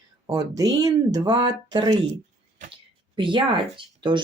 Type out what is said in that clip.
1, 2, 3, 5. Тож